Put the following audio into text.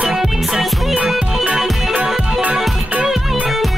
Makes us stronger more than ever. Hour after hour.